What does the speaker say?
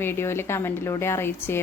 വീഡിയോയിൽ കമൻറ്റിലൂടെ അറിയിച്ചു.